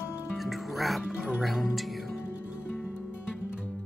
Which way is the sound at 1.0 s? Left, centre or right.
Right.